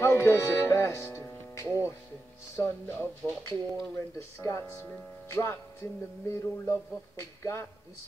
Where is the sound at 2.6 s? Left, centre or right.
Left.